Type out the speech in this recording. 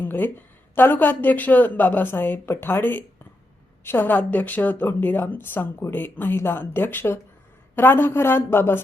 इंगळे, तालुका अध्यक्ष बाबासाहेब पठाडे, शहराध्यक्ष धोंडीराम सांकुडे, महिला अध्यक्ष राधा खरात, बाबासाहेब.